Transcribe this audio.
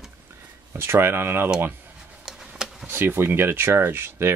Let's try it on another one. Let's see if we can get it charged. There.